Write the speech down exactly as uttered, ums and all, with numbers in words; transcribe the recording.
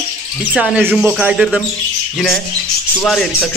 Bir tane jumbo kaydırdım. Yine şu var ya bir takım.